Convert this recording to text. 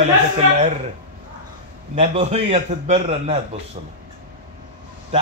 لفت العر نبوية تتبرى انها تبص لك.